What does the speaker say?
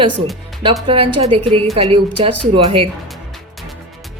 असून डॉक्टरांच्या देखरेखीखाली उपचार सुरू आहेत.